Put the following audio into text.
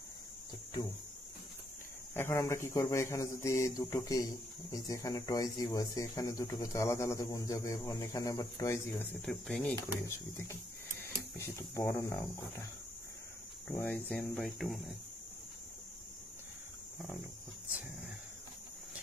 তো টু। এখন আমরা কি করবো? এখানে যদি দুটোকেই, এই যে এখানে টোয়াইজ you আছে, এখানে দুটোকে তো আলাদা আলাদা গুণ যাবে এবং এখানে আবার টোয়াইজ you আছে, এটা ভেঙেই করি আসলে দেখি, বেশি তো বড় না অঙ্কটা। Twice N by two মানে ভালো হচ্ছে।